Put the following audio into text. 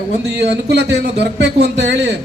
ಒಂದು ಈ ಅನುಕೂಲತೆಯನ್ನು ದೊರಕಬೇಕು ಅಂತ ಹೇಳಿ.